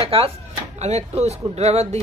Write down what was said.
কাজ। আমি একটু স্ক্রুড্রাইভার দিয়ে।